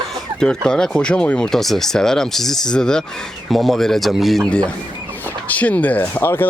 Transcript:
4 tane koşamo yumurtası. Severim sizi, size de mama vereceğim yiyin diye. Şimdi arkadaşlar.